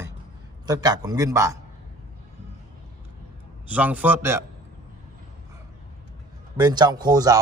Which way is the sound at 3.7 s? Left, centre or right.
Centre.